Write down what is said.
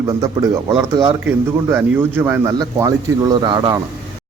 ബന്ധപ്പെടുക. വളർത്തുകാർക്ക് എന്തുകൊണ്ടും അനുയോജ്യമായ നല്ല ക്വാളിറ്റിയിലുള്ള ഒരാടാണ്.